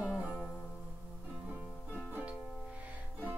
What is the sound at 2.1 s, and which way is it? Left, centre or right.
Music, centre.